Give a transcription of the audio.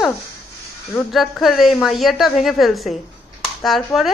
রুদ্রাক্ষের এই ইয়েটা ভেঙে ফেলছে। তারপরে।